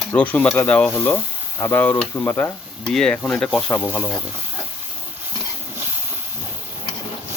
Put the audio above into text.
রসুন বাটা দেওয়া হলো। আদা ও রসুন বাটা দিয়ে এখন এটা কষাবো ভালোভাবে।